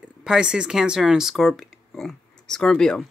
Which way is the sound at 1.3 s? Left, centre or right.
Centre.